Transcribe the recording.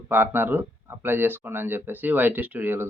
Partner apply చేసుకోండి అని చెప్పేసి వైటీ స్టూడియోలో.